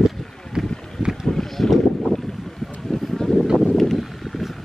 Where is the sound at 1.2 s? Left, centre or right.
Centre.